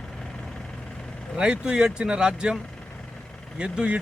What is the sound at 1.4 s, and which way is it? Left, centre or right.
Speech, right.